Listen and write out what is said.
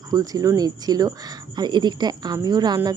খুলছিল, নিচ্ছিল। আর এদিকটায় আমিও রান্না।